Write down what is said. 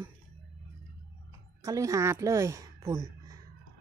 คฤหาสน์เลย พุ้น